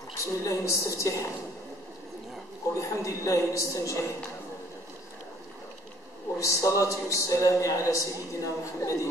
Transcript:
بسم الله نستفتح، وبحمد الله نستنجح، وبالصلاة والسلام على سيدنا محمد.